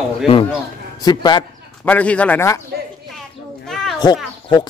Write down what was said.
18 บ้านเลขที่เท่าไหร่นะฮะ 6 6